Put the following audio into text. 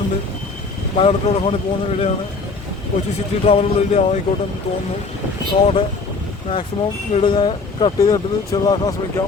Biodata കൊടുക്കാൻ വേണ്ടി പോകുന്ന വീഡിയോ ആണ്. കൊച്ചി city travel video ആയിക്കോട്ടെ എന്ന് തോന്നുന്നു. നോക്കട്ടെ, മാക്സിമം വീഡിയോ ഞാൻ കട്ട് ചെയ്തിട്ട് ചെറുതാക്കാൻ ശ്രമിക്കാം.